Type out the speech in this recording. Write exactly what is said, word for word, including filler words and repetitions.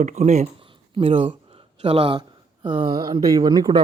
పెట్టుకుని మీరు చాలా అంటే ఇవన్నీ కూడా.